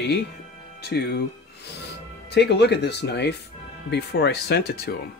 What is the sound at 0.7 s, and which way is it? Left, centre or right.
Speech, left.